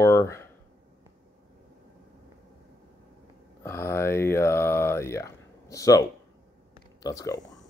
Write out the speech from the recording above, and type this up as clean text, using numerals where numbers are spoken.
Yeah. So, let's go.